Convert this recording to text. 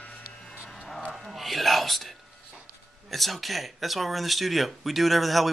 He lost it. It's okay. That's why we're in the studio. We do whatever the hell we